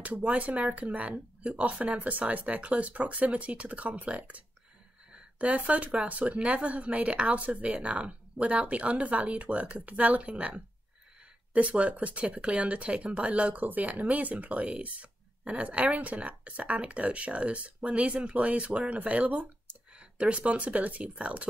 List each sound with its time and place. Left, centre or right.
0.0 s speech: right
19.9 s a sound: right
20.3 s speech: right